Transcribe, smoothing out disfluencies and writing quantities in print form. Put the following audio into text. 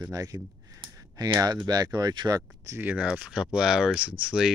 And I can hang out in the back of my truck, you know, for a couple hours and sleep.